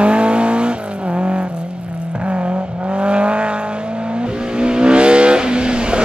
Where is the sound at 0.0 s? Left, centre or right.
Right.